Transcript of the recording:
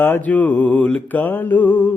কাজল কালো।